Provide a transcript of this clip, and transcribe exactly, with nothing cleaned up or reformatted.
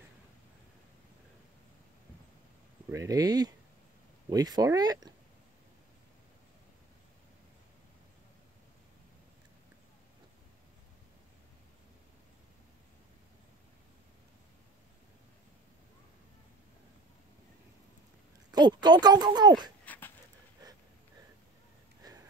Ready? Wait for it. Go, go, go, go, go!